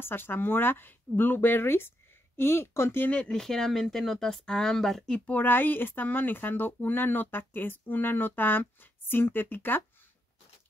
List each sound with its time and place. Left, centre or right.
0.0 s speech: left
3.3 s speech: centre
5.1 s speech: left
5.4 s speech: left